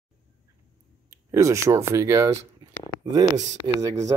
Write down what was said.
Here's a short for you guys. This is exactly.